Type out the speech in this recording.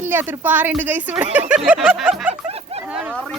ഇല്ലാത്തൊരു പാറയുണ്ട് ഗൈസ് ഇവിടെ.